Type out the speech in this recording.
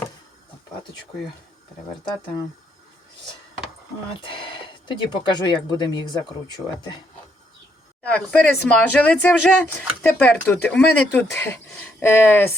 Лопаточкою перевертатимемо. От. Тоді покажу, як будемо їх закручувати. Так, пересмажили це вже. Тепер тут у мене тут.